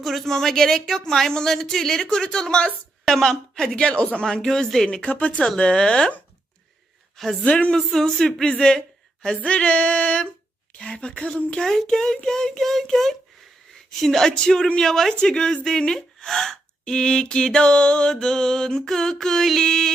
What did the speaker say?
Kurutmama gerek yok. Maymunların tüyleri kurutulmaz. Tamam, hadi gel o zaman gözlerini kapatalım. Hazır mısın sürprize? Hazırım. Gel bakalım, gel gel gel gel gel. Şimdi açıyorum yavaşça gözlerini. İyi ki doğdun Kukuli.